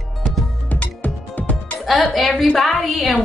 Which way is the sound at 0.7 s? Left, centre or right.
Left.